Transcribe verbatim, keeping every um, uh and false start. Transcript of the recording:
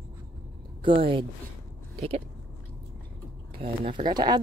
Good. Take it. Good. And I forgot to add